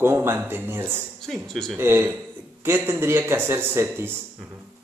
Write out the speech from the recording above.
Cómo mantenerse. Sí. ¿Qué tendría que hacer CETYS?